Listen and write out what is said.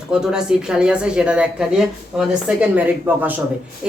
কতটা সিট খালি আছে সেটা ব্যাখ্যা দিয়ে তোমাদের সেকেন্ড মেরিট প্রকাশ হবে।